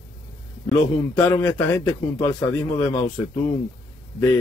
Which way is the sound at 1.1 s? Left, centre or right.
Centre.